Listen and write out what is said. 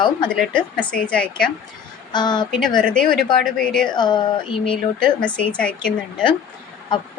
അതിലോട്ട് മെസ്സേജ് അയക്കാം. പിന്നെ വെറുതെ ഒരുപാട് പേര് ഇമെയിലോട്ട് മെസ്സേജ് അയക്കുന്നുണ്ട്. അപ്പോൾ.